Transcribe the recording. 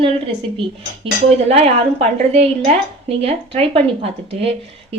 Recipe. இப்போ இதெல்லாம் யாரும் பண்ணுறதே இல்லை. நீங்கள் ட்ரை பண்ணி பார்த்துட்டு.